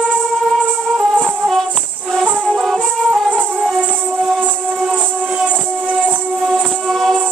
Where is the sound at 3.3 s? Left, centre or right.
Centre.